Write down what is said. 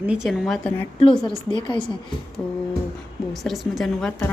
નીચેનું વાતાવરણ આટલું સરસ દેખાય છે, તો બહુ સરસ મજાનું વાતાવરણ.